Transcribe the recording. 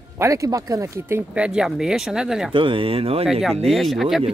Olha que bacana aqui, tem pé de ameixa, né, Daniel? Tô vendo, olha pé de ameixa. Lindo, aqui é